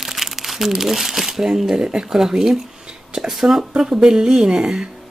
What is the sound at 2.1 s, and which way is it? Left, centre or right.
Speech, centre.